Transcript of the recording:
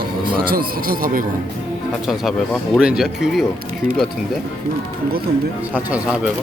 얼마야? 4,400원. 4,400원? 오렌지야? 귤이요. 귤 같은데? 그거 같은데? 4,400원?